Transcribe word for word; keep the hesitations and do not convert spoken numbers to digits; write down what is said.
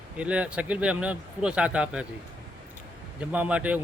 એટલે શકીલભાઈ અમને પૂરો સાથ આપે છે જમવા માટે.